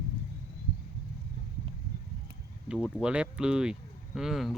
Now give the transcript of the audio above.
ดูดหัวเล็บเลย